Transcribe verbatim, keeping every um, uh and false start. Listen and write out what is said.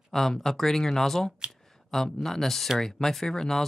Um, upgrading your nozzle? Um, not necessary. My favorite nozzle.